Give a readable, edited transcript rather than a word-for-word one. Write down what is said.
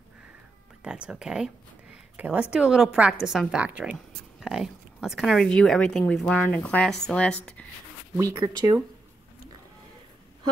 But that's okay. Okay, let's do a little practice on factoring. Okay, let's kind of review everything we've learned in class the last week or two.